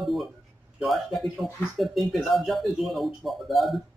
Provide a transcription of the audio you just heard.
Né? Eu acho que a questão física tem pesado, já pesou na última rodada.